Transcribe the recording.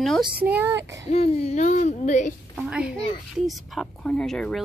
No snack? No, no. Oh, I heard these popcorners are really